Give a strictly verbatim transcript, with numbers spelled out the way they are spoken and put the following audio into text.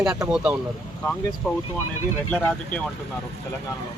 కట్టబోతా ఉన్నారు. కాంగ్రెస్ ప్రభుత్వం అనేది రెడ్ల రాజకీయం అంటున్నారు తెలంగాణలో.